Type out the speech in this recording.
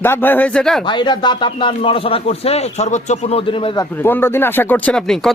দাঁত ভাই হয়েছে এটার? ভাই এটা দাঁত আপনার নড়াচড়া করছে, সর্বোচ্চ 15 দিনের মধ্যে দাঁত উঠে যাবে। 15 দিন আশা করছেন আপনি? কত?